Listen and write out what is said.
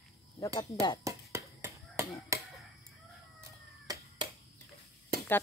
Look at that.